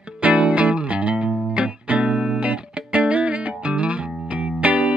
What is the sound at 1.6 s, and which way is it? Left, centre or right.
Music, right.